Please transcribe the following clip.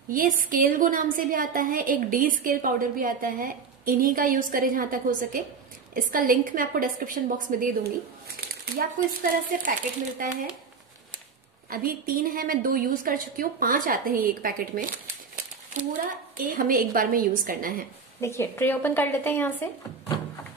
ये स्केल गो नाम से भी आता है, एक D scale powder भी आता है, इन्हीं का यूज करें जहां तक हो सके। इसका लिंक मैं आपको डिस्क्रिप्शन बॉक्स में दे दूंगी। ये आपको इस तरह से पैकेट मिलता है। अभी 3 है, मैं 2 यूज कर चुकी हूँ, 5 आते हैं ये एक पैकेट में। पूरा एक हमें एक बार में यूज करना है। देखिए ट्रे ओपन कर लेते हैं यहाँ से।